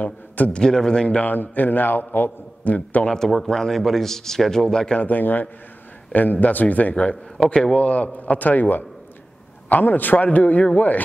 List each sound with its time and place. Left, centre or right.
0.0 s a man's voice: left
0.6 s a man's voice: centre
1.0 s a man's voice: left
1.3 s a man's voice: left
2.6 s a man's voice: left
3.1 s a man's voice: centre
4.9 s a man's voice: left
7.4 s a man's voice: centre